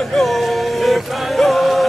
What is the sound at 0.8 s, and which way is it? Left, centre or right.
Music, centre.